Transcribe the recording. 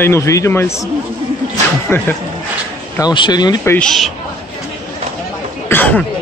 Aí no vídeo, mas tá um cheirinho de peixe.